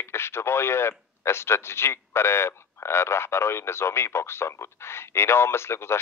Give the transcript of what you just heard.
اشتباه استراتژیک برای رهبرای نظامی پاکستان بود. اینا مثل.